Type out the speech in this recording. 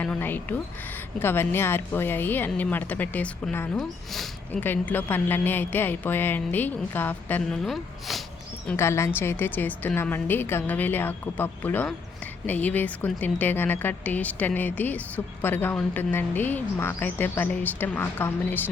Night. ఇంకా అవన్నీ ఆరిపోయాయి, అన్నీ మడత పెట్టేసుకున్నాను. ఇంకా ఇంట్లో పనులన్నీ అయితే అయిపోయాయండి. ఇంకా ఆఫ్టర్నూను ఇంకా లంచ్ అయితే చేస్తున్నామండి. గంగవేలి ఆకు పప్పులో నెయ్యి వేసుకుని తింటే గనక టేస్ట్ అనేది సూపర్గా ఉంటుందండి. మాకైతే భలే ఇష్టం ఆ కాంబినేషన్.